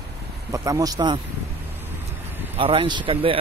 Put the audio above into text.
Потому что раньше, когда я